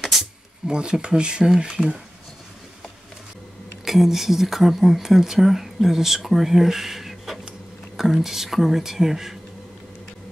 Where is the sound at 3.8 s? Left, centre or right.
Centre.